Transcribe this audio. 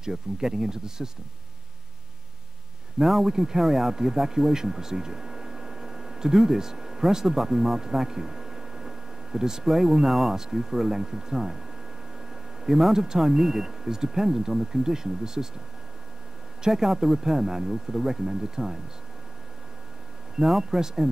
From getting into the system. Now we can carry out the evacuation procedure. To do this, press the button marked vacuum. The display will now ask you for a length of time. The amount of time needed is dependent on the condition of the system. Check out the repair manual for the recommended times. Now press enter.